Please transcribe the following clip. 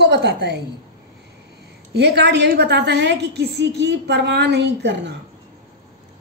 बताता है। ये कार्ड ये भी बताता है कि किसी की परवाह नहीं करना।